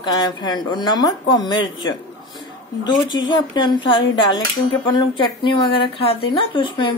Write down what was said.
Friend, और नमक और मिर्च दो चीजें अपने अनुसार ही डालें, क्योंकि अपन लोग चटनी वगैरह खाते ना तो उसमें।